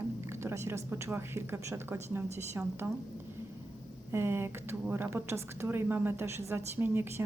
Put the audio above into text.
Która się rozpoczęła chwilkę przed godziną 10, podczas której mamy też zaćmienie księżyca.